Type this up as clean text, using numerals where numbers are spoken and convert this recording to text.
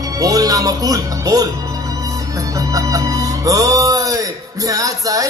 बोल ना मकुल, बोल. होय, म्याच आहे.